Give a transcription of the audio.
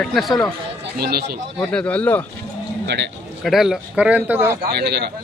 ಎಷ್ಟನೇ ಸೋಲು? ಮೂರನೇ ಸೋಲು. ಮೂರನೇದು. ಅಲ್ಲೋ? ಕಡೆ. ಕಡೆ ಅಲ್ಲೋ. ಕರು ಎಂಥದ್ದು? ಹೆಣ್ಗರ.